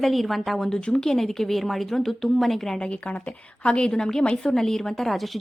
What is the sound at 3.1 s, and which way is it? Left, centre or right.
A woman's voice, left.